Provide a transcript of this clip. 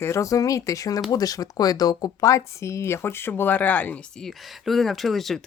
Розумійте, що не буде швидкої деокупації. Я хочу, щоб була реальність, і люди навчились жити.